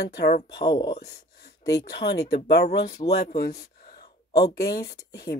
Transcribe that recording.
Powers. They turned the Baron's weapons against him.